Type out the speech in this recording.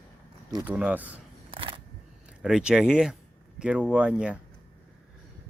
Тут у нас рычаги керування.